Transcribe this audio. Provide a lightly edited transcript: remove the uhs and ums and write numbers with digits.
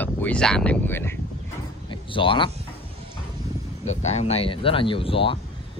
Ở cuối dàn này mọi người này. Đấy, gió lắm. Được cái hôm nay rất là nhiều gió.